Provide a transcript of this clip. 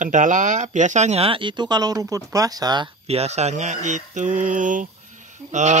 Kendala biasanya itu kalau rumput basah biasanya itu.